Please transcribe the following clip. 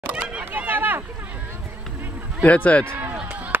Jetzt.